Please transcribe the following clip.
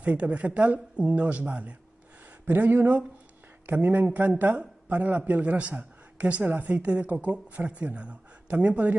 Aceite vegetal nos vale. Pero hay uno que a mí me encanta para la piel grasa, que es el aceite de coco fraccionado. También podría